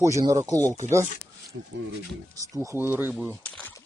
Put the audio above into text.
Схожі на раколовки, да? З тухлою рибою. З тухлою рибою.